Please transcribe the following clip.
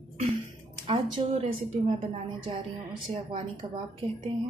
आज जो रेसिपी मैं बनाने जा रही हूँ उसे अफ़गानी कबाब कहते हैं।